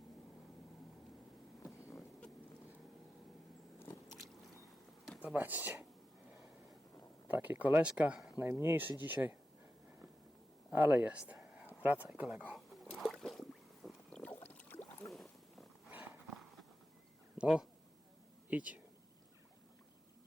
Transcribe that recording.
Zobaczcie. Taki koleżka, najmniejszy dzisiaj, ale jest. Wracaj, kolego. No, idź.